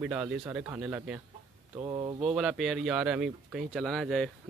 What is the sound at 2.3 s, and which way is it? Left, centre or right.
Speech, centre.